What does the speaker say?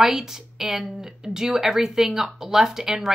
Write and do everything left and right.